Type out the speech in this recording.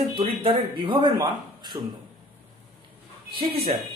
তড়িৎদ্বারের বিভবের মান 0। সে কি স্যার?